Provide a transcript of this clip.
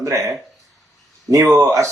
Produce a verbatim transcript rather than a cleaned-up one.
ಅಂದ್ರೆ ನೀವು.